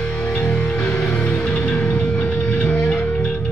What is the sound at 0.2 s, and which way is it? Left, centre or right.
Music, left.